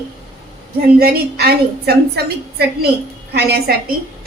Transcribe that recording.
झणझणीत आणि चमचमीत चटणी खाण्यासाठी.